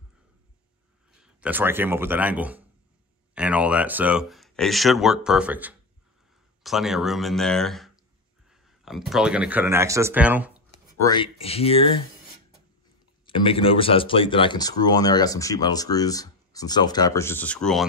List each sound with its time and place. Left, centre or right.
1.2 s speech: centre
11.0 s speech: centre
13.2 s speech: centre